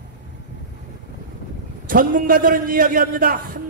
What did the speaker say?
전문가들은 이야기합니다. 한